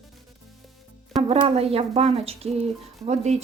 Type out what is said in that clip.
Набрала я в баночки водички.